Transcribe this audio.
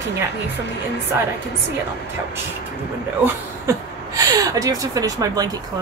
Looking at me from the inside, I can see it on the couch through the window. I do have to finish my blanket.